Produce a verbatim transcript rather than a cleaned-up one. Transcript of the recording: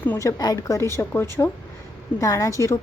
મુજબ એડ કરી શકો છો. ધાણા જીરું.